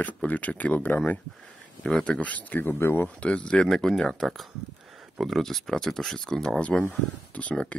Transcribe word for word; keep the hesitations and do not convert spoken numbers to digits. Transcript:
Policzę kilogramy, ile tego wszystkiego było. To jest z jednego dnia, tak. Po drodze z pracy to wszystko znalazłem. Tu są jakieś